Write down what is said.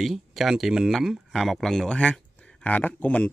Cho anh chị mình nắm một lần nữa ha. Đất của mình.